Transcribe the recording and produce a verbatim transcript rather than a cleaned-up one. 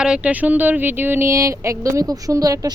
আরও একটা সুন্দর ভিডিও নিয়ে, একদমই খুব সুন্দর একটা।